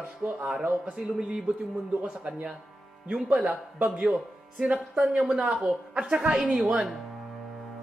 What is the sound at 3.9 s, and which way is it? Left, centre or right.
Speech, centre.